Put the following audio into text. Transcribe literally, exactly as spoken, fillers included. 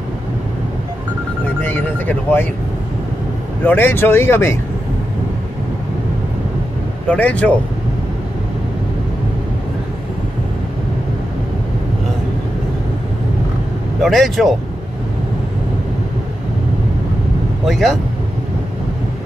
Ahí me dice este que no va a ir. Lorenzo, dígame. Lorenzo. Lorenzo. Oiga.